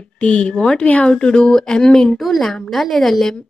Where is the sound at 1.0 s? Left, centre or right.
Centre.